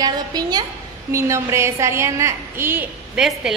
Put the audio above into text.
Gerardo Piña, mi nombre es Ariana y de este